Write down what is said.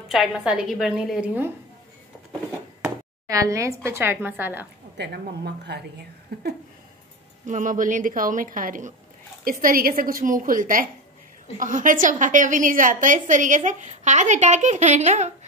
चाट मसाले की बरनी ले रही हूँ, डालने इस पे चाट मसाला। कहना मम्मा खा रही है। मम्मा बोल रही है दिखाओ मैं खा रही हूँ। इस तरीके से कुछ मुंह खुलता है और चबाया भी नहीं जाता इस तरीके से, हाथ हटा के खाए ना।